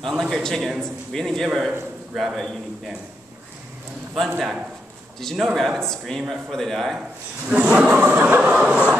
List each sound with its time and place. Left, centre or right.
0.0 s a man's voice: centre
4.2 s a man's voice: centre
7.0 s speech: centre